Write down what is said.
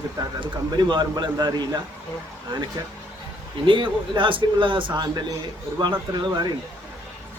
കിട്ടാറില്ല. അത് കമ്പനി മാറുമ്പോൾ എന്താ അറിയില്ല, അങ്ങനെയൊക്കെ. ഇനി ലാസ്റ്റിങ്ങുള്ള സാൻഡല്, ഒരുപാട് അത്തറുകൾ വേറെ ഉണ്ട്.